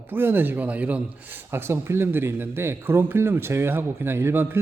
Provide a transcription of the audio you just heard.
뿌연해지거나 이런 악성 필름들이 있는데, 그런 필름을 제외하고 그냥 일반 필름.